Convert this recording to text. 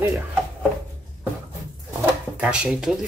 Já. Ó, encaixei tudo.